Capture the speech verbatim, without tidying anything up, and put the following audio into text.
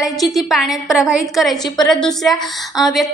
ती पाण्यात प्रवाहित करायची, परत दुसऱ्या व्यक्ती.